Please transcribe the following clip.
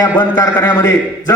बंद कारखान्यामध्ये.